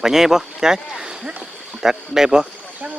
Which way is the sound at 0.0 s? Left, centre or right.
Centre.